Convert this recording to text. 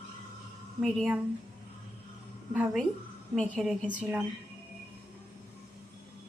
মিডিয়ামভাবেই মেখে রেখেছিলাম।